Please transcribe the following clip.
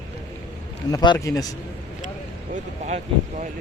না পার্কিং আছে। ওই তো পার্কিং।